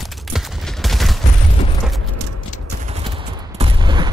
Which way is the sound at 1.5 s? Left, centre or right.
Centre.